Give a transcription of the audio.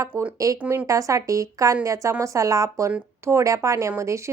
टाकून 1 मिनिटासाठी कांद्याचा मसाला आपण थोड्या पाण्यामध्ये.